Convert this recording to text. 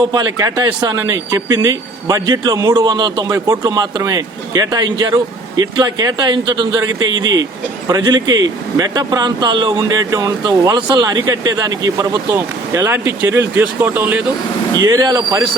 రూపాయలు కేటాయిస్తానని చెప్పింది. బడ్జెట్లో 390 కోట్లు మాత్రమే కేటాయించారు. ఇట్లా కేటాయించడం జరిగితే ఇది ప్రజలకి మెట్ట ప్రాంతాల్లో ఉండేటువంటి వలసలను అరికట్టేదానికి ప్రభుత్వం ఎలాంటి చర్యలు తీసుకోవటం లేదు. ఈ ఏరియాలో పరిశ్రమ.